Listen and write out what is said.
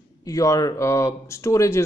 Your storage is